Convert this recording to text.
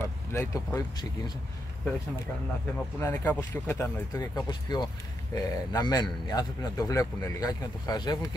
Δηλαδή το πρωί που ξεκίνησα, πέταξα να κάνω ένα θέμα που να είναι κάπως πιο κατανοητό και κάπως πιο να μένουν οι άνθρωποι να το βλέπουν λιγάκι, να το χαζεύουν.